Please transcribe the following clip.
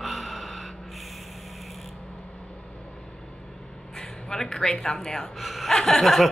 What a great thumbnail.